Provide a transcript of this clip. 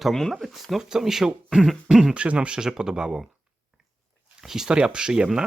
Tomu nawet, no co mi się, przyznam szczerze, podobało. Historia przyjemna.